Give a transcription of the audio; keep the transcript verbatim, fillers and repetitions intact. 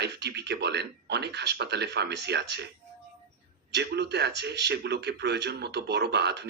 টিভিকে বলেন, অনেক হাসপাতালে ফার্মেসি আছে। যেগুলোতে আছে সেগুলোকে প্রয়োজন মতো বড় বা আধুনিক।